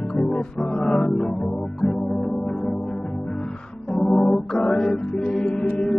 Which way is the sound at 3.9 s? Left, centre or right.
Centre.